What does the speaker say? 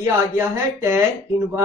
ये आ गया है tan inverse.